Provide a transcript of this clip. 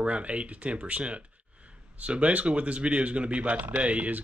Around 8 to 10%. So basically what this video is going to be about today is